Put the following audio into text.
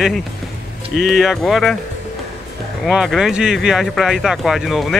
E agora uma grande viagem para Itaquá de novo, né,